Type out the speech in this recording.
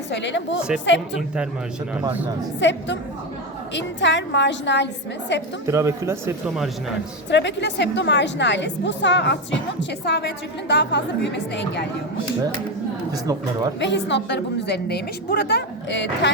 Söyleyelim. Bu Septum intermarginalis. Marginalis. Septum intermarginalis mi? Septum Trabecula septomarginalis. Trabecula septomarginalis. Bu sağ atriumun, sağ ventrikülün daha fazla büyümesini engelliyormuş. Ve his notları var. Ve his notları bunun üzerindeymiş. Burada.